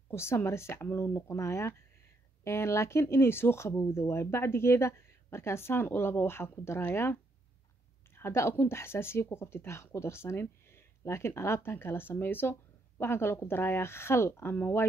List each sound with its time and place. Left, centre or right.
0.1 s speech: left